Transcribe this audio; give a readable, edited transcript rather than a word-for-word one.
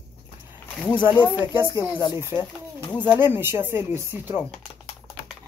Vous allez faire, qu'est-ce que vous allez faire? Vous allez me chercher le citron.